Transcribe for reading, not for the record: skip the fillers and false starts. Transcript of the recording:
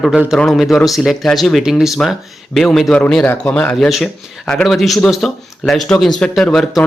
Total ત્રણ ઉમેદવારો select થયા છે. વેટિંગ લિસ્ટમાં બે ઉમેદવારોને રાખવામાં આવ્યા છે. આગળ વધીશું દોસ્તો. લાઇવસ્ટોક ઇન્સ્પેક્ટર વર્ગ 3.